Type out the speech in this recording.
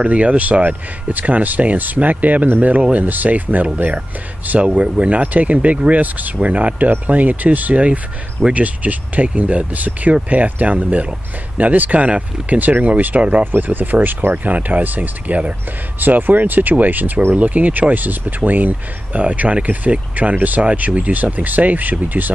To the other side, it's kind of staying smack dab in the middle, in the safe middle there. So we're not taking big risks. We're not playing it too safe. We're just taking the secure path down the middle. Now this kind of, considering where we started off with the first card, kind of ties things together. So if we're in situations where we're looking at choices between trying to decide, should we do something safe, should we do something